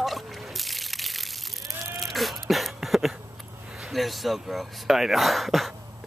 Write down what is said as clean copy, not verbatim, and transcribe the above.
They're so gross. I know.